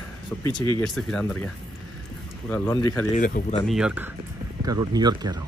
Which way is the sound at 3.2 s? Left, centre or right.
Left.